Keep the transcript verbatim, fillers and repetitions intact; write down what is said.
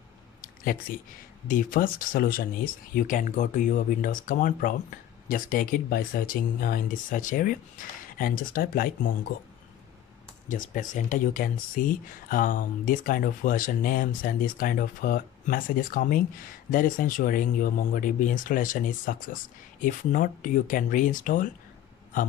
Let's see. The first solution is you can go to your Windows command prompt, just take it by searching uh, in this search area and just type like Mongo. Just press enter. You can see um, this kind of version names and this kind of uh, messages coming. That is ensuring your MongoDB installation is success. If not, you can reinstall uh,